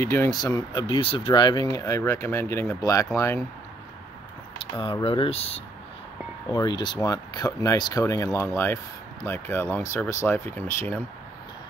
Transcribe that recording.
You're doing some abusive driving, I recommend getting the Blackline rotors, or you just want nice coating and long life, like long service life, you can machine them.